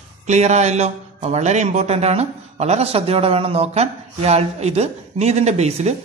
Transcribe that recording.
Clear ആയല്ലോ? വളരെ important ആണ്, വളരെ ശ്രദ്ധയോടെ വേണം നോക്കാൻ. ഇത് ഇനി ഇതിന്റെ ബേസിൽ.